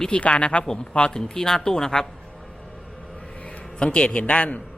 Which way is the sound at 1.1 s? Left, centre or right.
Centre.